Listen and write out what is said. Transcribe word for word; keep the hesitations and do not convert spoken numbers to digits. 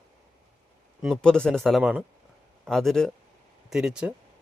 മുപ്പത് സെൻറ്റ് സ്ഥലമാണ്. അതിര് തിരിച്ച്.